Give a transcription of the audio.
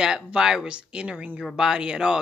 That virus entering your body at all.